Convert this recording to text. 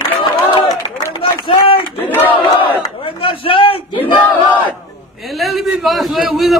LLB पास हुए।